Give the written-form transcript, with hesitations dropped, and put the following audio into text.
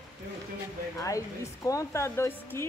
Aí desconta 2,5 kg.